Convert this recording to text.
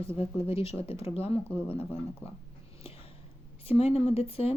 Звикли вирішувати проблему, коли вона виникла. Сімейна медицина.